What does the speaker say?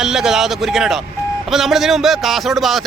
നല്ല ഗതാഗത കുരുക്കൻ കേട്ടോ. അപ്പോൾ നമ്മളിതിനു മുമ്പ് കാസർഗോഡ് ഭാഗത്ത്.